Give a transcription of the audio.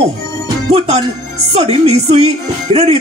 不但杀人未遂，今仔日。